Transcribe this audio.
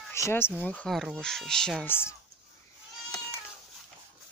Сейчас, мой хороший, сейчас.